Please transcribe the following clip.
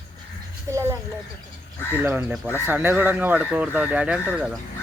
పిల్లలను లేకపోతే. పిల్లలను లేపాలా? సండే కూడా ఇంకా పడుకోకూడదు డాడీ అంటారు కదా.